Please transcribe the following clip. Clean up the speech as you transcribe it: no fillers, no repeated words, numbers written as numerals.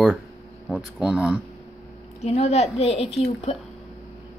What's going on? You know that if you put.